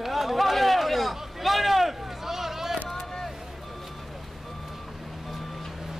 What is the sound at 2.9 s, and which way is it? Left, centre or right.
Vehicle, centre.